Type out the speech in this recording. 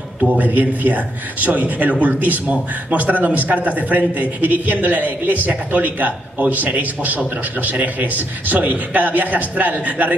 Tu obediencia. Soy el ocultismo, mostrando mis cartas de frente y diciéndole a la Iglesia Católica: hoy seréis vosotros los herejes. Soy cada viaje astral, la